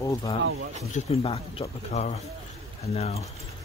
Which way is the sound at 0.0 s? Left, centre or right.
Centre.